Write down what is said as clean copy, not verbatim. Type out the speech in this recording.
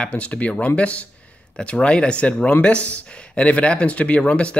Happens to be a rhombus. That's right, I said rhombus. And if it happens to be a rhombus,